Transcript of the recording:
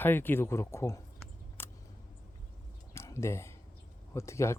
타일기도 그렇고, 네, 어떻게 할.